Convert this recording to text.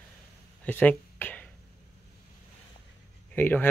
I think you don't have.